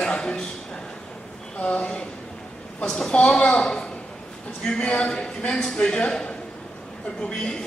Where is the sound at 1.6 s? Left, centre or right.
Left.